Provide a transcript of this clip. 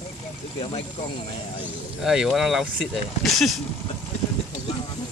你不要莫讲咩，哎呦。哎呦，我人老实的。